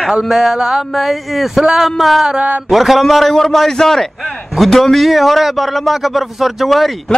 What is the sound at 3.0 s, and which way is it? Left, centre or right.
A man's voice, centre.